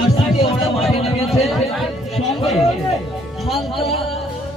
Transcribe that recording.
জার্সিতে ওরা মাঠে নেমেছে, সঙ্গে হালকা।